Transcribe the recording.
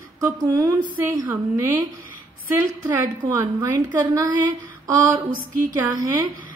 Cocoon से हमने silk thread को अनवाइंड करना है और उसकी क्या है?